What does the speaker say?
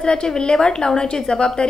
कचऱ्याची विल्हेवाट लावण्याची जबाबदारी.